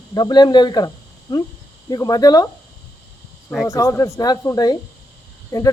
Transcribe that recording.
డబ్బులు ఏం లేవు ఇక్కడ. మీకు మధ్యలో కావాల్సిన స్నాక్స్ ఉంటాయి.